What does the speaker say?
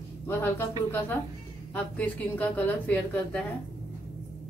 और हल्का फुल्का सा आपके स्किन का कलर फेयर करता है।